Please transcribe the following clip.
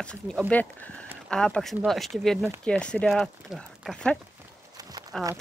Pracovní oběd a pak jsem byla ještě v Jednotě si dát kafe. A